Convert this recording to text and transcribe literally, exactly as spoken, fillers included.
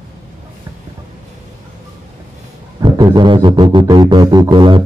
Hadatsana sapa Qutaibah qala.